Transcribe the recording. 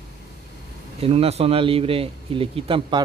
En una zona libre y le quitan parte.